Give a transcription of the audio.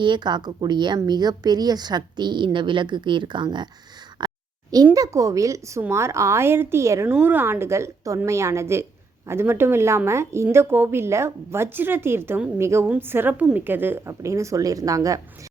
காக்கக்கூடிய மிகப்பெரிய சக்தி இந்த விளக்குக்கு இருக்காங்க. இந்த கோவில் சுமார் 1200 ஆண்டுகள் தொன்மையானது. அது மட்டும் இல்லாமல் இந்த கோவிலில் வஜ்ர தீர்த்தம் மிகவும் சிறப்பு மிக்கது அப்படின்னு சொல்லியிருந்தாங்க.